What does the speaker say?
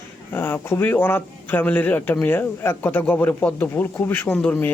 খুবই অনাথ ফ্যামিলির একটা মেয়ে, এক কথা গবরে পদ্ম ফুল, খুবই সুন্দর মেয়ে।